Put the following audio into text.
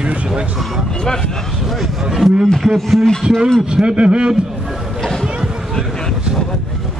Williams got 3-2, it's head to head.